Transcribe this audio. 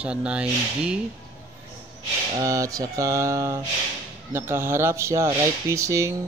Sa 9D. At saka nakaharap siya, right facing.